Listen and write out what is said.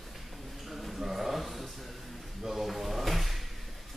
Раз. Голова.